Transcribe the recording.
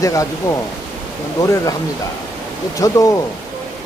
돼가지고 노래를 합니다. 저도.